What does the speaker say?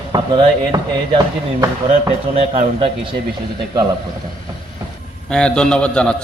আপনারা এই জালিটি নির্মাণ করার পেছনে কারণটা কি, সে বিষয়ে যদি একটু আলাপ করতেন। হ্যাঁ, ধন্যবাদ জানাচ্ছি।